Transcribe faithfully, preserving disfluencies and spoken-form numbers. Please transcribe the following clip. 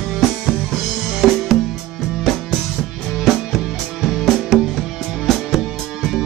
(no speech)